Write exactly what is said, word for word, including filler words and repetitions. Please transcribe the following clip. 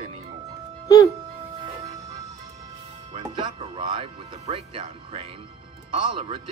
Anymore. Hmm. When Duck arrived with the breakdown crane, Oliver